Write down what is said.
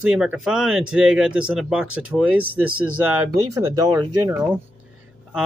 Flea Market Find, and today I got this in a box of toys. This is, I believe, from the Dollar General.